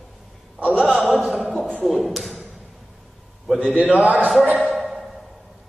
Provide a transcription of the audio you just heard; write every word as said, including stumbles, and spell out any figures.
Allah, I want some cooked food. But they did not ask for it.